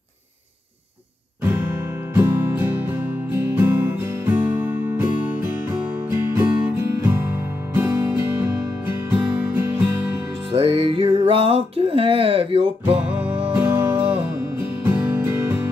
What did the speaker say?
You say you're off to have your fun.